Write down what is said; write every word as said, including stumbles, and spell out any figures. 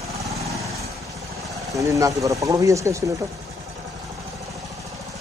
यानी ना के बराबर। पकड़ो भैया इसका एक्सीलेटर।